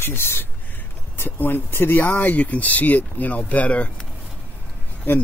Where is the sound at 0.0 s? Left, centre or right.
Left.